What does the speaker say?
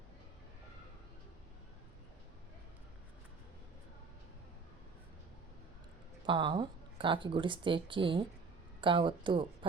పా కాకి గుడిస్తే కి, కావత్తు.